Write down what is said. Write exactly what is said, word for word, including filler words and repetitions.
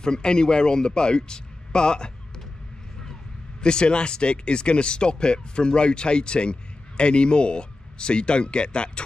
From anywhere on the boat, but this elastic is gonna stop it from rotating anymore, so you don't get that.